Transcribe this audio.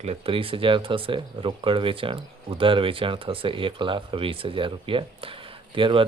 એટલે 30,000 થશે રોકડ વેચાણ. ઉધાર વેચાણ થશે 1,20,000 રૂપિયા. ત્યારબાદ.